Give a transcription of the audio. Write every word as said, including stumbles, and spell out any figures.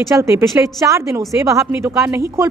चलते पिछले चार दिनों से वह अपनी दुकान नहीं खोल।